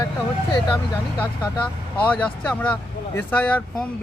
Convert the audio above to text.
একটা হচ্ছে, এটা আমি জানি, গাছ কাটা আওয়াজ আসছে। আমরা এসআইআর ফর্ম।